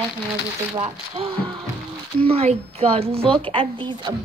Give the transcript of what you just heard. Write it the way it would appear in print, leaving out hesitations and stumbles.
With the wrap. My God, look at these.